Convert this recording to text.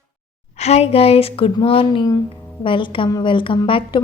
Hi guys, good morning. Welcome back to.